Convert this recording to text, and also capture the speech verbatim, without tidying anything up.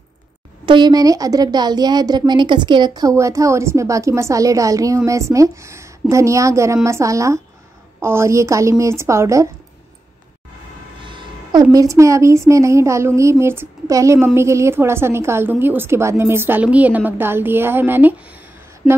तो ये मैंने अदरक डाल दिया है, अदरक मैंने कस के रखा हुआ था। और इसमें बाकी मसाले डाल रही हूँ मैं। इसमें धनिया, गरम मसाला और ये काली मिर्च पाउडर। और मिर्च मैं अभी इसमें नहीं डालूंगी, मिर्च पहले मम्मी के लिए थोड़ा सा निकाल दूंगी, उसके बाद में मिर्च डालूंगी। ये नमक डाल दिया है मैंने।